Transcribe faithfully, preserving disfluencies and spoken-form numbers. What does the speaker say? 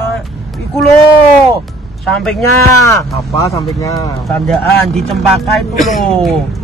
Iku lo, sampingnya. Apa sampingnya? Candaan di Cempaka itu loh.